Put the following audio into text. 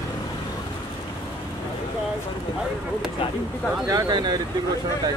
क्या कहना है ऋतिक रोशन और टाइगर?